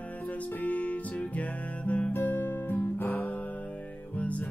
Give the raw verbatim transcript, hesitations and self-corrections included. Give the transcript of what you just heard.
Let us be together. I was.